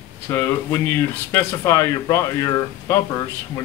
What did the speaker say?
So when you specify your bumpers, when